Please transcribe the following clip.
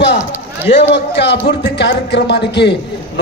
ఏ ఒక్క అభివృద్ధి కార్యక్రమానికి.